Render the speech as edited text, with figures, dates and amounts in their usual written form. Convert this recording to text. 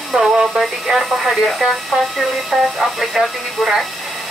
Bahwa Batik Air menghadirkan fasilitas aplikasi hiburan.